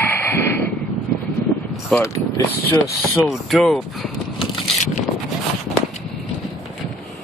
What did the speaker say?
But it's just so dope.